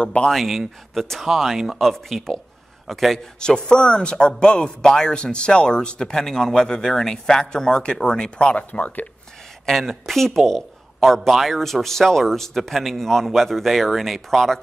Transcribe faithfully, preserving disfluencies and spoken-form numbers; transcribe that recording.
Buying the time of people. Okay, so firms are both buyers and sellers depending on whether they're in a factor market or in a product market. And people are buyers or sellers depending on whether they are in a product.